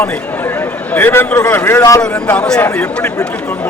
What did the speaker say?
தேவேந்திரகுல வேளாளர் என்ற அரசாணை எப்படி பெற்றுத் தந்தோம்?